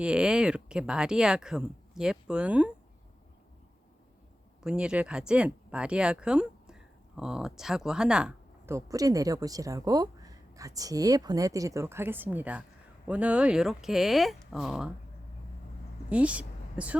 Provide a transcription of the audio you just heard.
예, 이렇게 마리아 금 예쁜 무늬를 가진 마리아 금 자구 하나 또 뿌리 내려 보시라고 같이 보내드리도록 하겠습니다. 오늘 이렇게